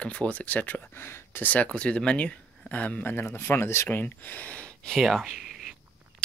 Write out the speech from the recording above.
And forth, etc., to circle through the menu. And then on the front of the screen here,